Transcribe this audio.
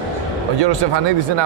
Ο Γιώργος Στεφανίδης είναι.